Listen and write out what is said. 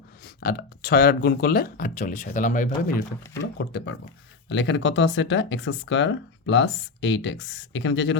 আর 6 আর 8 গুণ করলে 48 হয়। তাহলে আমরা এইভাবে মিডল ফ্যাক্টরগুলো করতে পারবো। তাহলে এখানে কত আছে এটা? X square plus 8 x। এখানে যে চিহ্ন।